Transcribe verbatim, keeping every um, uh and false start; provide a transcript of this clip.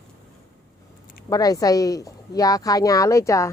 บ่ได้ใส่ยาฆ่าหญ้าเลยจ้ะ